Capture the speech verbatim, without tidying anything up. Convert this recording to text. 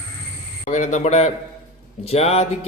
അങ്ങനെ നമ്മുടെ ജാതിക്ക.